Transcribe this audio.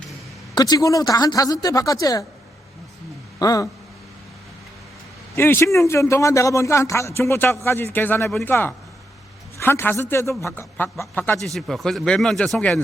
그 친구는 다 한 5대 바꿨지? 어. 이 16년 동안 내가 보니까 중고차까지 계산해 보니까 한 5대도 바꿨지 싶어. 그 맨 먼저 소개한.